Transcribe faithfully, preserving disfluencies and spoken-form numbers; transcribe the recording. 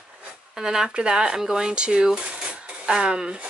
And then after that, I'm going to um,